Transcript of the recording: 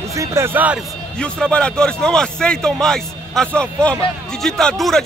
Os empresários e os trabalhadores não aceitam mais a sua forma de ditadura.